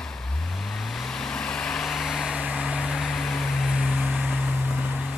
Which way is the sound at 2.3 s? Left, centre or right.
Centre.